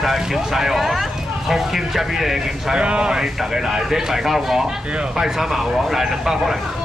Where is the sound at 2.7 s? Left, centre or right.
Right.